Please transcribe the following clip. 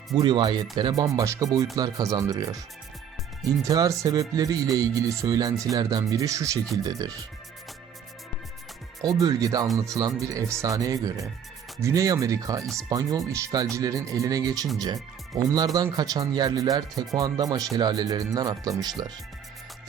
Bu rivayetlere bambaşka boyutlar kazandırıyor. İntihar sebepleri ile ilgili söylentilerden biri şu şekildedir. O bölgede anlatılan bir efsaneye göre Güney Amerika İspanyol işgalcilerin eline geçince onlardan kaçan yerliler Tequendama şelalelerinden atlamışlar.